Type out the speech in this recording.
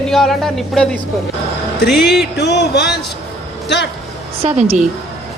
ఎన్ని కావాలంటే అన్ని ఇప్పుడే తీసుకోరు. 3, 2, 1, start. 70.